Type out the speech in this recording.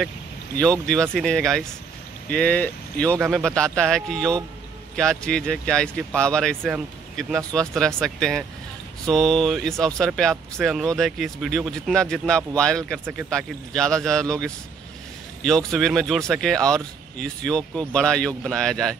एक योग दिवस ही नहीं है गाइस, ये योग हमें बताता है कि योग क्या चीज़ है, क्या इसकी पावर है, इससे हम कितना स्वस्थ रह सकते हैं। सो इस अवसर पे आपसे अनुरोध है कि इस वीडियो को जितना जितना आप वायरल कर सके ताकि ज़्यादा से ज़्यादा लोग इस योग शिविर में जुड़ सके और इस योग को बड़ा योग बनाया जाए।